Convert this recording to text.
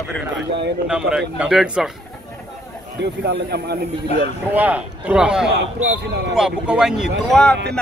Ndam rek. Dégg sax. Deux finales lañ am en individuel. Trois. Trois. Trois finales. Trois bu ko wàññi trois.